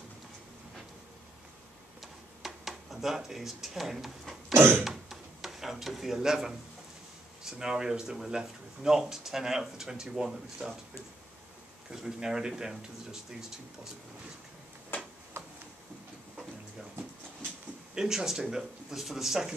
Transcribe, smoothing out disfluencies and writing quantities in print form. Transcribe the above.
And that is 10 out of the 11 scenarios that we're left with, not 10 out of the 21 that we started with, because we've narrowed it down to just these two possibilities. Okay. There we go. Interesting that this for the second